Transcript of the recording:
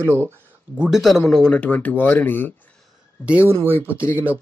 గుడ్డితనంలో ఉన్నటువంటి వారిని దేవుని వైపు తిరిగినప్పుడు.